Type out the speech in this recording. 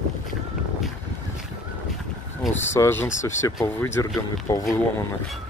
Вот саженцы все повыдерганы, повыломаны.